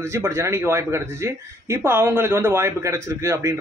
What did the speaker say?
இருந்துச்சு. பட் ஜனனிக்கு வாய்ப்பு கிடச்சிச்சு. இப்போ அவங்களுக்கு வந்து வாய்ப்பு கிடச்சிருக்கு அப்படின்ற.